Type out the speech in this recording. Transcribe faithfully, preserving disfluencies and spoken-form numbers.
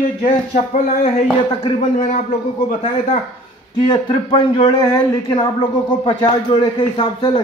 ये जेंट्स चप्पल आए हैं, ये तकरीबन मैंने आप लोगों को बताया था कि ये तिरपन जोड़े हैं, लेकिन आप लोगों को पचास जोड़े के हिसाब से।